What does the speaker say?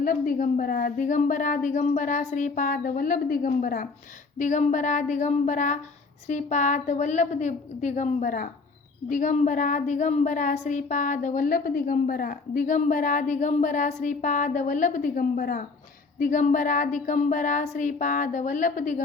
Digambara Digambara Digambara Shripad Vallabh Digambara Digambara Digambara Shripad Vallabh Digambara Digambara Digambara Shripad Vallabh Digambara Digambara Digambara Shripad Vallabh Digambara Digambara Digambara Shripad Vallabh.